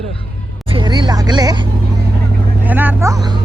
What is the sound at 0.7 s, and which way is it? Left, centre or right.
Music, centre.